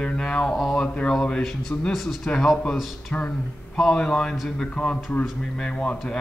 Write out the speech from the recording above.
They're now all at their elevations, and this is to help us turn polylines into contours we may want to